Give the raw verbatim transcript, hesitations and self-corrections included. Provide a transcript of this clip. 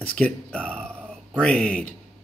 Let's get, uh, great.